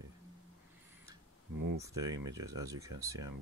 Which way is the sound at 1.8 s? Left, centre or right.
Centre.